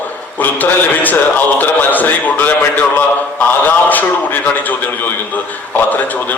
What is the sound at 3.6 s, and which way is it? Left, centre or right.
Speech, left.